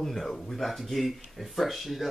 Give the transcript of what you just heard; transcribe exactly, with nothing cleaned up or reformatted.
No, we about to get it and fresh it up.